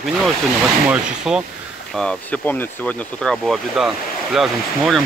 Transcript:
Изменилось сегодня 8 число. Все помнят, сегодня с утра была беда с пляжем, с морем.